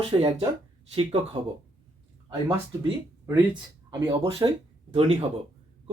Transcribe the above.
অবশ্যই একজন শিক্ষক হব। I must be rich. আমি অবশ্যই ধনী হব।